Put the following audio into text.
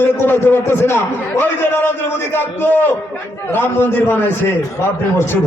কোবাইতে পারতেছে না। ওই যে নরেন্দ্র মোদী কাকু রাম মন্দির বানাইছে, বাবরি মসজিদ।